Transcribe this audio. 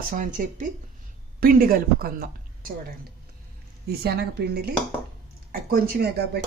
అని చెప్పి పిండి కలుపుకుందాం. చూడండి, ఈ శనగపిండిని కొంచెమే కాబట్టి.